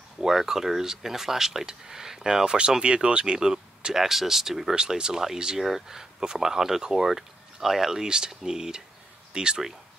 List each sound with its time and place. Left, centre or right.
0.2 s speech: centre